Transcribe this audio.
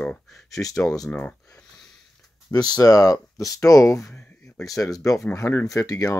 So she still doesn't know. This the stove, like I said, is built from 150-gallon.